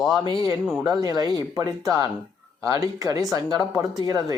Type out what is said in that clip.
சுவாமி, என் உடல்நிலை இப்படித்தான் அடிக்கடி சங்கடப்படுத்துகிறது.